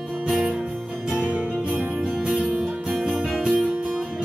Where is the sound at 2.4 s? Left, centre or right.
Centre.